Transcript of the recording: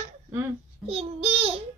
Hindi.